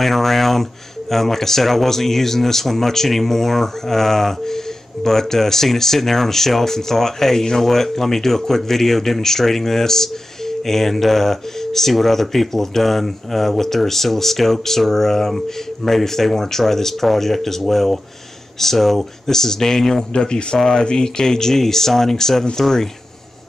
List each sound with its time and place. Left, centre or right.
0.0 s speech: centre
20.1 s speech: left; by 22.8 s centre